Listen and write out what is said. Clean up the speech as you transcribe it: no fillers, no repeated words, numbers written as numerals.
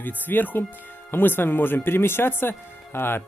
Вид сверху. А мы с вами можем перемещаться.